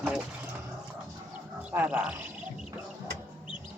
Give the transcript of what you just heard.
Para.